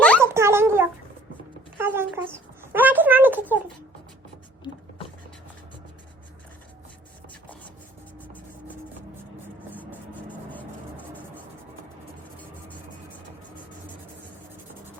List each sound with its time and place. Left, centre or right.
0.2 s a sound: centre
8.2 s vehicle: centre
9.7 s music: centre